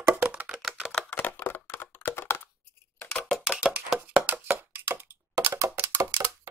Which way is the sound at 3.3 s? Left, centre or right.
Centre.